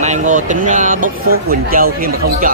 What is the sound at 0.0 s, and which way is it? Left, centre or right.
Speech, right.